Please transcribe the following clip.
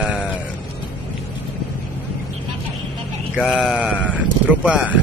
Ka tropa.